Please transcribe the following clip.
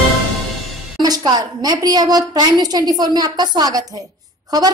नमस्कार, मैं प्रिया बौद्ध, प्राइम न्यूज 24 में आपका स्वागत है। खबर।